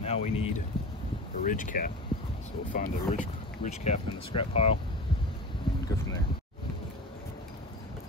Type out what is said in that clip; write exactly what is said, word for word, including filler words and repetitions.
Now we need a ridge cap. So we'll find a ridge, ridge cap in the scrap pile and go from there.